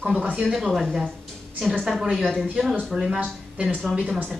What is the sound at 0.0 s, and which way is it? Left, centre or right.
Speech, right.